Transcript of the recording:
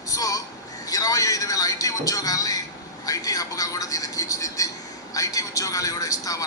So 25,000 IT ఉద్యోగాల్ని IT హబ్గా కూడా దీన్ని తీర్చిదిద్ది IT ఉద్యోగాలు కూడా ఇస్తామని.